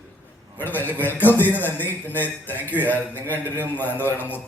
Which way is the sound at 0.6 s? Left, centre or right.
Left.